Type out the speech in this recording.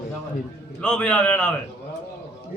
લો ભાઈ, આ વેણ આવે.